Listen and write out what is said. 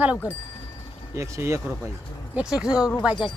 लवकर. 101 रुपये. 101 रुपयाची असते.